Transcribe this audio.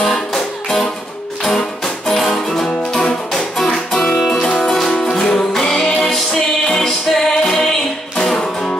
Jong is stein.